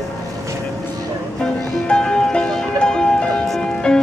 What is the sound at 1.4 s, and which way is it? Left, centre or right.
Music, centre.